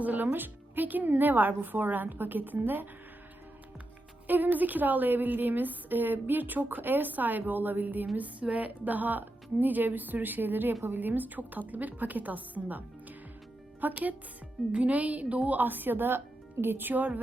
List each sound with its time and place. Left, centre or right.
0.0 s music: right
0.3 s a woman's voice: right
4.3 s a woman's voice: right
8.1 s a woman's voice: right
14.7 s a woman's voice: right